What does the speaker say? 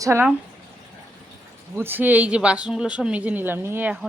গুছালাম, গুছিয়ে এই যে বাসনগুলো সব মেজে নিলাম, নিয়ে এখন।